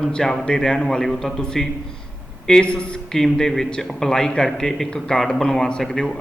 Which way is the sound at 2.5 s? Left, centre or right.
Centre.